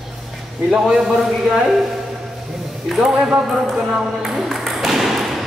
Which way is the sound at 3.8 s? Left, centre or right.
Right.